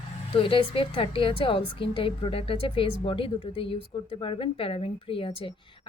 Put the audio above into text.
তো এটা SPF 30 আছে, all skin type product আছে, ফেস বডি দুটোতে ইউজ করতে পারবেন, প্যারাবেন ফ্রি আছে।